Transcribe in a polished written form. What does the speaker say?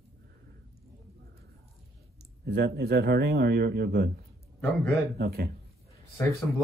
Is that hurting or you're good? I'm good. Okay. Save some blood.